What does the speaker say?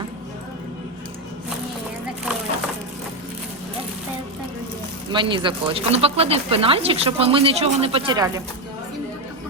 Не, я заколочка. Мені заколочка. Ну поклади в пенальчик, щоб ми нічого не потеряли. Всем пока.